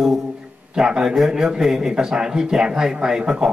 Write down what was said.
จากเนื้อเพลงเอกสารที่แจกให้ไปประกอบ